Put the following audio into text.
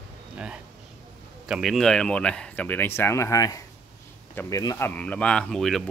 Đây. Cảm biến người là 1 này, cảm biến ánh sáng là 2, cảm biến ẩm là 3, mùi là 4.